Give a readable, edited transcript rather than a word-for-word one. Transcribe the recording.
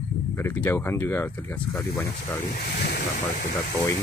Dari kejauhan juga terlihat sekali banyak sekali kapal kuda towing.